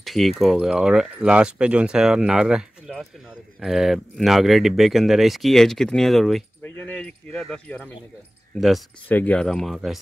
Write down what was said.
ठीक हो गया। और लास्ट पे जो सा नर है, लास्ट पे नर है। नागरे डिब्बे के अंदर है। इसकी एज कितनी है ज़रूर भाई? भैया ने एज खीरा 10-11 महीने का है। 10 से 11 माह का।